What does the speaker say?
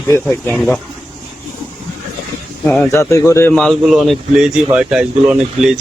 দিয়ে থাকি আমরা, যাতে করে মালগুলো অনেক গ্লেজি হয়, টাইলসগুলো অনেক গ্লেজি।